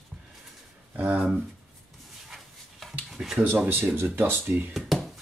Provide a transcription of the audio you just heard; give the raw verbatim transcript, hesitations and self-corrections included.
Um, because obviously it was a dusty